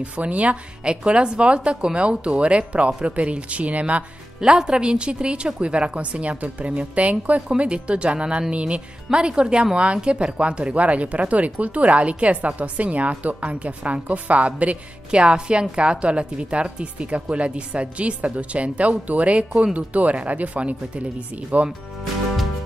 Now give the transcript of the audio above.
Sinfonia, ecco la svolta come autore proprio per il cinema. L'altra vincitrice a cui verrà consegnato il premio Tenco è, come detto, Gianna Nannini, ma ricordiamo anche, per quanto riguarda gli operatori culturali, che è stato assegnato anche a Franco Fabbri, che ha affiancato all'attività artistica quella di saggista, docente, autore e conduttore radiofonico e televisivo.